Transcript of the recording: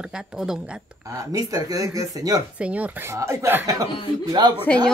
Gato o Don Gato. Ah, mister, que es señor. Señor. Ay, cuidado, cuidado, porque Señor.